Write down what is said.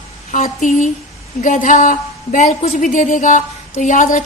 हाथी, गधा, बैल कुछ भी दे देगा तो याद रखिए।